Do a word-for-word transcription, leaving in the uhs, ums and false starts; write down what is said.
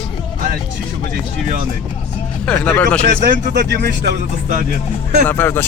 Ale Krzysiu będzie zdziwiony. Na pewno się, prezentu to nie myślał, że dostanie. Na pewno.